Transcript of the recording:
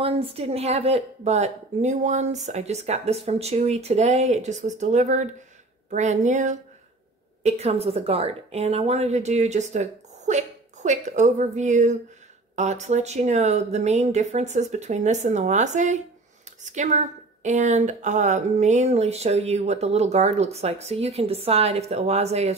Ones didn't have it, but new ones. I just got this from Chewy today. It just was delivered, brand new. It comes with a guard. And I wanted to do just a quick overview to let you know the main differences between this and the Oase skimmer, and mainly show you what the little guard looks like so you can decide if the Oase is